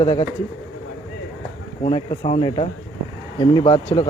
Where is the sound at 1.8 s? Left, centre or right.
Centre.